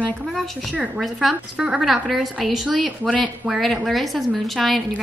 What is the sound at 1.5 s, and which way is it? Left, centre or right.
Speech, centre.